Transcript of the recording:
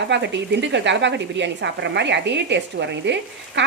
திண்டுக்கல் தலப்பாக்கட்டி பிரியாணி சாப்பிட்ற மாதிரி அதே டேஸ்ட் வரும் இது.